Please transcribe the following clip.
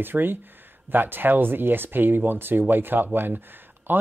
3. That tells the ESP we want to wake up when